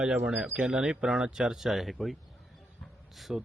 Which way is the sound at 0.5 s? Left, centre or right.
Centre.